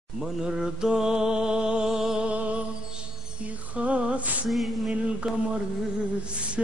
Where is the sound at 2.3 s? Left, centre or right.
Right.